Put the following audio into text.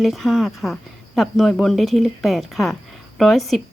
เลข 5 ค่ะ ดับหน่วยบนได้ที่เลข 8 ค่ะ110